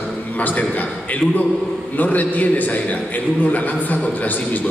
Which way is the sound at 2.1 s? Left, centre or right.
Left.